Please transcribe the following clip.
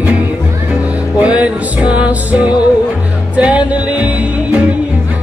When you smile so tenderly.